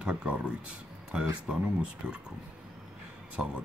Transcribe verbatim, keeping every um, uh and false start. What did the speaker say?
Ենթակառույց Հայաստանում ու Սփյուռքում։ Ցավոք։